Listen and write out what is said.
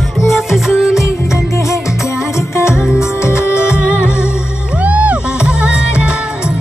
लफ्जों में रंग है प्यार का।